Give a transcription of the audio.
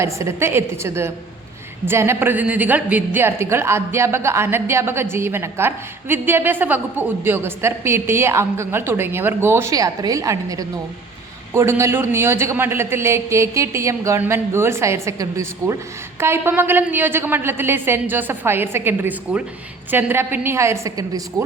പരിസരത്ത് എത്തിച്ചത്. ജനപ്രതിനിധികൾ, വിദ്യാർത്ഥികൾ, അധ്യാപക അനധ്യാപക ജീവനക്കാർ, വിദ്യാഭ്യാസ വകുപ്പ് ഉദ്യോഗസ്ഥർ, PTA അംഗങ്ങൾ തുടങ്ങിയവർ ഘോഷയാത്രയിൽ അണിനിരന്നു. കൊടുങ്ങല്ലൂർ നിയോജക മണ്ഡലത്തിലെ KKTM Government Girls Higher Secondary School, Kaipamangalam നിയോജക മണ്ഡലത്തിലെ Saint Joseph Higher Secondary School, Chandrapinni Higher Secondary School.